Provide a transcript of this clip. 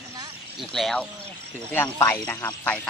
อีกแล้วคือเรื่องไฟนะครับไฟ